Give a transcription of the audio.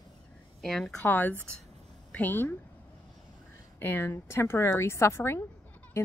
and caused pain and temporary suffering in